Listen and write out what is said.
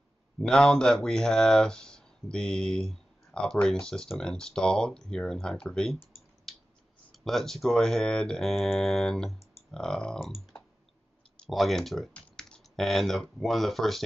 Now that we have the operating system installed here in Hyper-V, let's go ahead and log into it. And one of the first